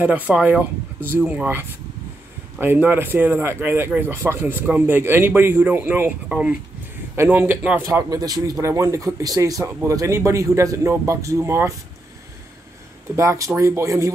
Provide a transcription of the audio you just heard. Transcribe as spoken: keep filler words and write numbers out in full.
Pedophile Zumoff. I am not a fan of that guy. That guy's a fucking scumbag. Anybody who don't know, um, I know I'm getting off topic with this release, but I wanted to quickly say something about this. Anybody who doesn't know Buck Zumhofe, the backstory about him, he